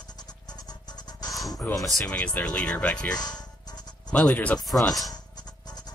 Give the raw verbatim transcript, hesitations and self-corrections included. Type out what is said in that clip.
Who I'm assuming is their leader back here. My leader's up front.